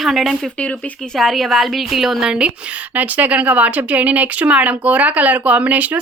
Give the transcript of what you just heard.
150 రూపీస్కి శారీ అవైలబిలిటీలో ఉందండి. నచ్చితే కనుక వాట్సాప్ చేయండి. నెక్స్ట్ మేడం, కోరా కలర్ కాంబినేషన్.